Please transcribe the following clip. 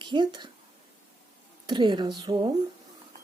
Три разом.